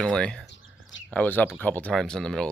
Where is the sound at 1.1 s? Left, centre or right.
Left.